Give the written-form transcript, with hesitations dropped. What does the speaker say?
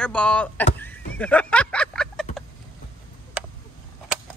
Ball.